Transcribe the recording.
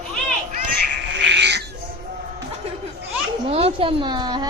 Mokshamma.